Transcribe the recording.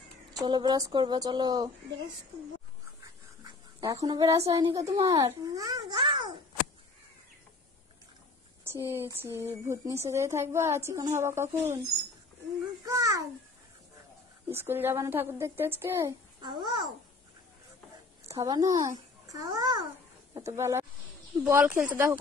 চলো ব্রাশ করবো, চলো। এখনো ব্রাশ হয়নি গো তোমার? ছি ছি, ভূতনি সেজে থাকবা, চিকন হবা কখন? স্কুল যাবা না ঠাকুর দেখতে আজকে? খাবা না? এত বেলা বল খেলতে দেখো।